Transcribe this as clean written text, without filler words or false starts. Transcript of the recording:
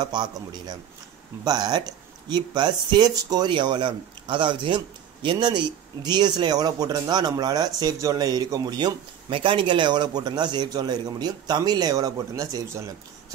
பார்க்க முடியல. பட் இப்போ சேஃப் ஸ்கோர் எவ்வளோ, அதாவது எந்தெந்த ஜிஎஸ்ல எவ்வளோ போட்டிருந்தா நம்மளால் சேஃப் ஜோனில் இருக்க முடியும், மெக்கானிக்கலில் எவ்வளோ போட்டிருந்தா சேஃப் ஜோனில் இருக்க முடியும், தமிழில் எவ்வளோ போட்டிருந்தா சேஃப் ஜோனில்.